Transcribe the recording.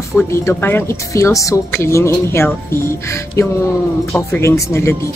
Food dito, parang it feels so clean and healthy yung offerings nila dito.